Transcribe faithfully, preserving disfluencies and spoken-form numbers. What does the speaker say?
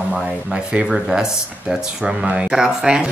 My, my favorite vest, that's from my girlfriend.